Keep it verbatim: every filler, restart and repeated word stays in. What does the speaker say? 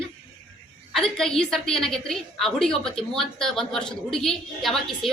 ಅದಕ್ಕೆ ಈ ಸರ್ತಿ ಏನಾಗೈತ್ರಿ, ಆ ಹುಡುಗಿ ಒಬ್ಬಾಕಿ ಮೂವತ್ತ ಒಂದು ವರ್ಷದ ಹುಡುಗಿ ಯಾವಾಕಿ.